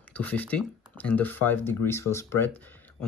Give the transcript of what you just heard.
to 50, and the 5 degrees will spread on.